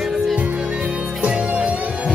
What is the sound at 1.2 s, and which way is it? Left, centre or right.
Music, right.